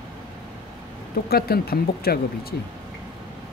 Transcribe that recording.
똑같은 반복 작업이지.